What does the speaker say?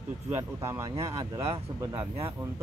Tujuan utamanya adalah sebenarnya untuk